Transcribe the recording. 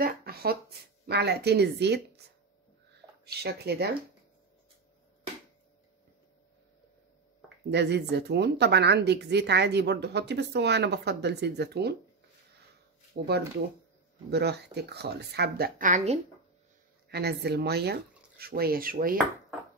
أحط معلقتين الزيت بالشكل ده، ده زيت زيتون، طبعا عندك زيت عادي برضو حطي، بس هو أنا بفضل زيت زيتون، وبرضو براحتك خالص. هبدأ اعجن، هنزل مية شوية شوية.